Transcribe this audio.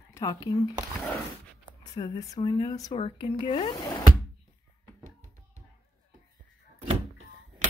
Talking. So this window's working good.